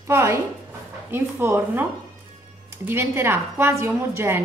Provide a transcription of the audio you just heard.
Poi in forno diventerà quasi omogeneo.